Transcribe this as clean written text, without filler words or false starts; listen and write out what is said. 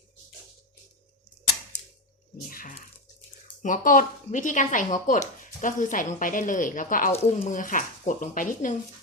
นี่ค่ะ หัวกดวิธีการใส่หัวกดก็คือใส่ลงไปได้เลย แล้วก็เอาอุ้งมือค่ะ กดลงไปนิดนึง